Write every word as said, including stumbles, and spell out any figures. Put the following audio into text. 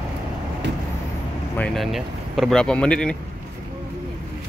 Mainannya per berapa menit ini?